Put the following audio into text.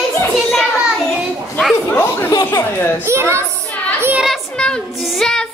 Lody. Lody można jeść. I rosną drzewa.